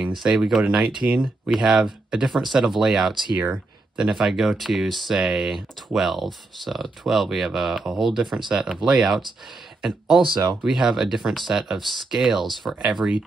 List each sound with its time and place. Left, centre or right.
0.2 s speech: centre
3.3 s a sound: centre
4.0 s speech: centre
10.2 s speech: right
10.7 s speech: centre